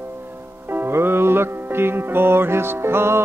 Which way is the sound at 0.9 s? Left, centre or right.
Right.